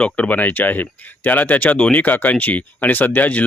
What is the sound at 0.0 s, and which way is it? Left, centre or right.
Speech, left.